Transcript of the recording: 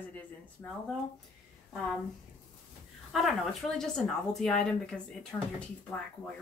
As it is in smell, though. I don't know. It's really just a novelty item because it turns your teeth black while you're